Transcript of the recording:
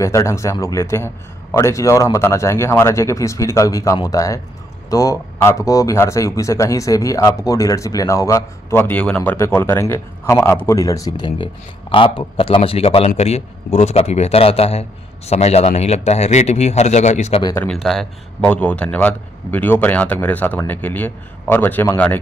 बेहतर ढंग से हम लोग लेते हैं। और एक चीज़ और हम बताना चाहेंगे, हमारा जेके फिश फीड का भी काम होता है, तो आपको बिहार से, यूपी से, कहीं से भी आपको डीलरशिप लेना होगा तो आप दिए हुए नंबर पर कॉल करेंगे, हम आपको डीलरशिप देंगे। आप कतला मछली का पालन करिए, ग्रोथ काफ़ी बेहतर आता है, समय ज़्यादा नहीं लगता है, रेट भी हर जगह इसका बेहतर मिलता है। बहुत बहुत धन्यवाद वीडियो पर यहाँ तक मेरे साथ बनने के लिए और बच्चे मंगाने।